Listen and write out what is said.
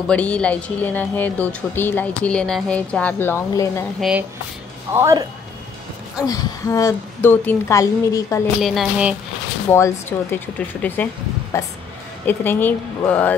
बड़ी इलायची लेना है, 2 छोटी इलायची लेना है, 4 लौंग लेना है और 2-3 काली मिरी का ले लेना है, बॉल्स जो होते छोटे छोटे से, बस इतने ही।